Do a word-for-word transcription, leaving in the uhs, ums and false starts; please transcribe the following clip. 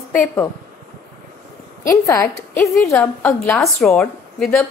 Paper. In fact, if we rub a glass rod with a